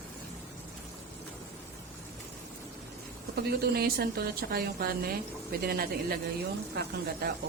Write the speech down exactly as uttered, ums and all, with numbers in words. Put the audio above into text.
Kapag luto na yung santol at saka yung karne, pwede na natin ilagay yung kakanggata o